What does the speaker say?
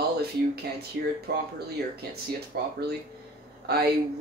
If you can't hear it properly or can't see it properly. I